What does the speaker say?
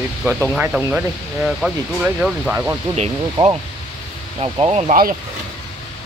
Rồi tuần 2 tuần nữa đi, có gì chú lấy số điện thoại con chú điện có không? Nào có con báo cho.